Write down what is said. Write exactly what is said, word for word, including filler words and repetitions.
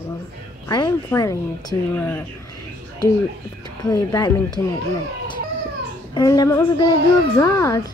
I am planning to uh, do to play badminton at night. And I'm also gonna do a vlog.